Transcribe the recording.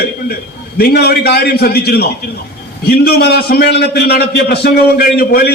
നിങ്ങൾ ഒരു കാര്യം ശ്രദ്ധിച്ചിരുന്നോ? ഹിന്ദു മത സമ്മേളനത്തിൽ നടത്തിയ പ്രസംഗവും കഴിഞ്ഞ് പോലീസ്